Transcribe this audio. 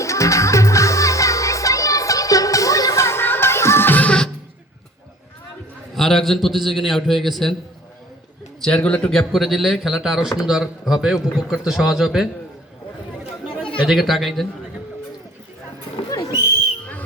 আর একজন প্রতিযোগিনী আউট হয়ে গেছেন। চেয়ারগুলো একটু গ্যাপ করে দিলে খেলাটা আরো সুন্দর হবে, উপভোগ করতে সহজ হবে। এদিকে টাকাই দেন।